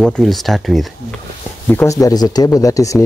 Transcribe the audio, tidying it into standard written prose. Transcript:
What we'll start with, because there is a table that is needed.